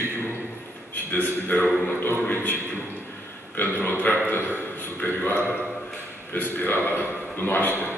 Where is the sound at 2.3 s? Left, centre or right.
Left.